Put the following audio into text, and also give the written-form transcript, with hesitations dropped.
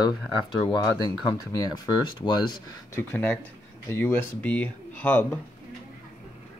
After a while, it didn't come to me at first, was to connect a USB hub.